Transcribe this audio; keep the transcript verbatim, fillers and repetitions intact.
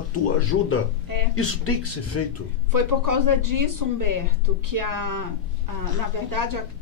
Tua ajuda. É. Isso tem que ser feito. Foi por causa disso, Humberto, que a, a na verdade, a,